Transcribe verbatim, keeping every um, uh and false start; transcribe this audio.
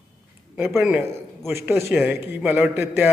नाही, पण गोष्ट अशी आहे की मला वाटतं त्या.